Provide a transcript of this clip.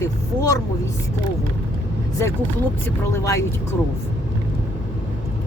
Форму військову, за яку хлопці проливають кров.